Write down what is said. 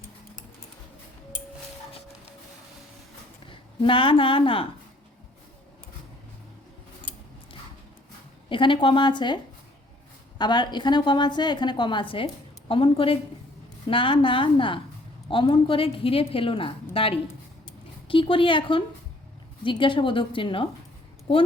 না না না, এখানে কমা আছে, আবার এখানেও কমা আছে, এখানে কমা আছে। অমন করে না না না, অমন করে ঘিরে ফেলো না দাঁড়ি। কি করি এখন জিজ্ঞাসাবোধক চিহ্ন। কোন